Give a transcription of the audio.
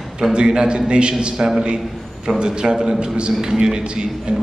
From the United Nations family, from the travel and tourism community, and